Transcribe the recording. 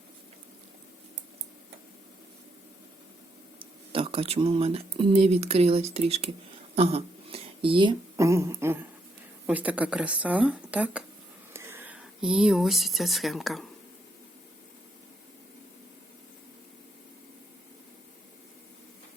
Так, а чому в мене не відкрилась трішки? Ага, є ось така краса, так. І ось ця схемка.